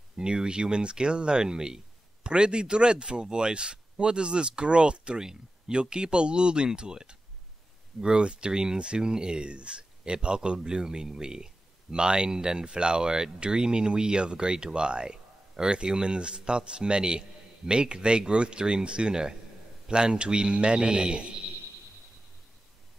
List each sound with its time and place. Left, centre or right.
0.1 s speech: centre